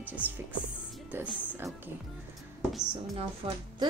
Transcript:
Just fix this. Okay, so now for